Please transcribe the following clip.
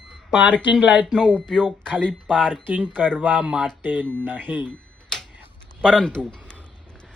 parking લાઇટનો ઉપયોગ ખાલી પાર્કિંગ કરવા માટે નહીં, પરંતુ